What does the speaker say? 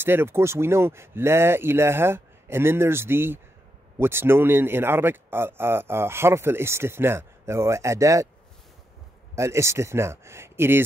Instead, of course, we know La ilaha, and then there's the what's known in Arabic, harf al-istithna, or adat al-istithna. It is